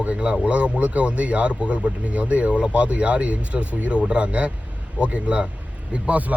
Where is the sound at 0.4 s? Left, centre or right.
Right.